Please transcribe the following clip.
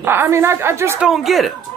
I mean, I just don't get it.